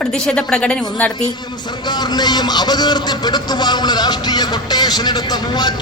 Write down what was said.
പ്രതിഷേധ പ്രകടനവും നടത്തി. സർക്കാരിനെയും അപകീർത്തിപ്പെടുത്തുവാനുള്ള രാഷ്ട്രീയ കൊട്ടേഷൻ എടുത്ത.